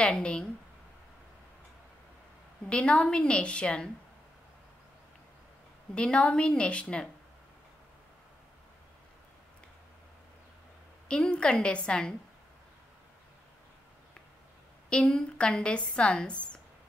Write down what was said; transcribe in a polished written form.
Standing, denomination, denominational, incandescent, incandescence.